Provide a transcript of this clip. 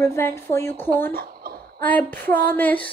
Revenge for you, Corn. I promise.